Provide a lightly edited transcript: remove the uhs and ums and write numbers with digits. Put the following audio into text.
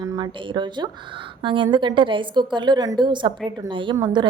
అనమాట ఈరోజు. ఎందుకంటే రైస్ కుక్కర్లు రెండు సపరేట్ ఉన్నాయి. ముందు.